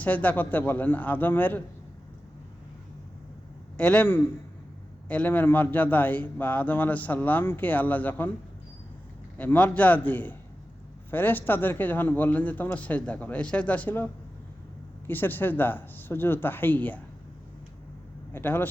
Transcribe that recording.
সেজদা করতে বললেন আদমের এলেমের মর্যাদায়, বা আদম আলাইহিস সালামকে আল্লাহ যখন মর্যাদা দিয়ে ফেরেশতাদেরকে যখন বললেন যে তোমরা সেজদা করো, এই সেজদা ছিল কিসের সেজদা? সুজুদ তাহিয়া। এটা হলো।